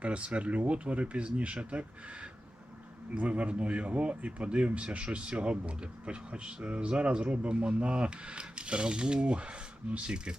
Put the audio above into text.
Пересверлю отвори пізніше, так? Виверну його і подивимося, що з цього буде. Хоч зараз робимо на траву, ну скільки,